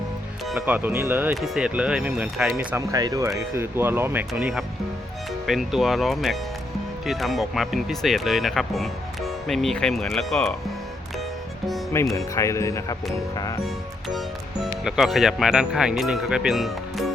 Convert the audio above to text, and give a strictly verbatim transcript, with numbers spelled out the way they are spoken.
แล้วก็ตัวนี้เลยพิเศษเลยไม่เหมือนใครไม่ซ้ำใครด้วย ก็คือตัวล้อแม็กตัวนี้ครับ เป็นตัวล้อแม็ก ที่ทำออกมาเป็นพิเศษเลยนะครับผม ไม่มีใครเหมือนแล้วก็ ไม่เหมือนใครเลยนะครับผมลูกค้า แล้วก็ขยับมาด้านข้างอีกนิดนึงก็เป็น